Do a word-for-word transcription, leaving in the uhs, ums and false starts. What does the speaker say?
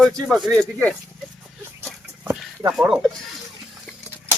ચી બકરી હતી કે? પડો.